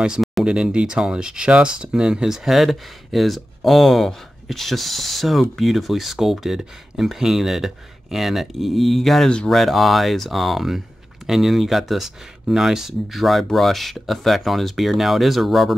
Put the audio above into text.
Nice molded in detail on his chest, and then his head is, oh, it's just so beautifully sculpted and painted. And you got his red eyes, and then you got this nice dry brushed effect on his beard. Now it is a rubber